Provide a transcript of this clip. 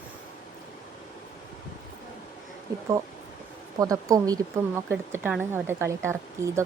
ഇപ്പോൾ പുതപ്പും വിരിപ്പും ഒക്കെ എടുത്തിട്ടാണ് അവരുടെ കളി. ടർക്കി.